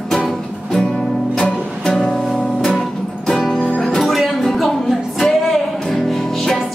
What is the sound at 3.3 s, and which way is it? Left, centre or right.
Music, centre.